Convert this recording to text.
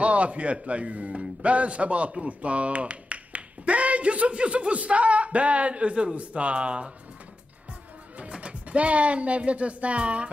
Afiyetle yiyin. Ben Sebahattin Usta. Ben Yusuf Yusuf Usta. Ben Özer Usta. Ben Mevlüt Usta.